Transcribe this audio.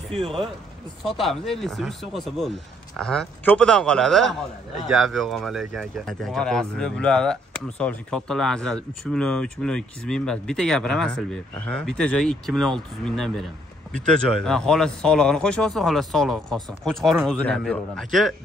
Suyug'i biz sotamiz, 50 so'm, 100 so'm qolsa bo'ldi. Aha, ko'pidan qoladi. Ko'pidan qoladi, ha. Gap yo'q, lekin aka. Aka, Asli bular misol uchun kattalar ajratib 3 million, 3 million 200 ming emas. Bitta gapiraman asl bu. Bitta joyga 2 million 600 mingdan beraman. Bitta joyda. Ha, xolasi sog'lig'ini qo'shib olsin, xolasi sog'lig'i qolsin. Qo'chqorini o'zini ham beraveraman. Aka.